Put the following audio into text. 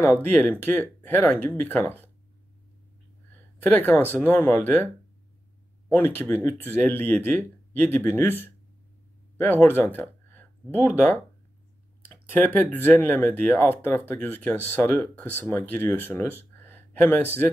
Kanal diyelim ki herhangi bir kanal. Frekansı normalde 12.357, 7100 ve horizontal. Burada TP düzenleme diye alt tarafta gözüken sarı kısma giriyorsunuz. Hemen size